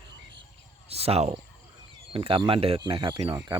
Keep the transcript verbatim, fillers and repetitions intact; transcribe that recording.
เช้า เพิ่นกลับมาเดึกนะครับ พี่น้องกลับ